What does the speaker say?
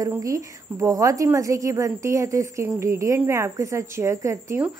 करूँगी। बहुत ही मज़े की बनती है। तो इसके इंग्रेडिएंट मैं आपके साथ शेयर करती हूँ।